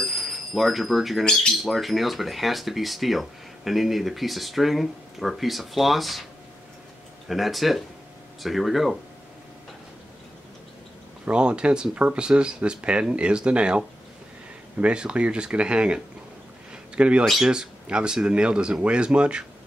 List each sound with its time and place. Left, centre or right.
0.0 s speech: centre
7.2 s speech: centre
11.2 s speech: centre